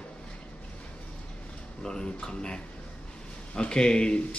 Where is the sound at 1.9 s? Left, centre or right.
Centre.